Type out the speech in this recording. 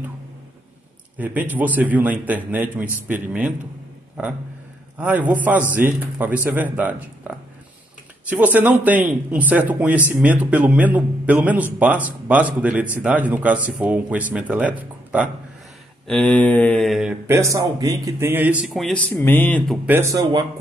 De repente você viu na internet um experimento, tá? Ah, eu vou fazer para ver se é verdade, tá? Se você não tem um certo conhecimento, pelo menos básico da eletricidade, no caso se for um conhecimento elétrico, tá? Peça a alguém que tenha esse conhecimento, peça o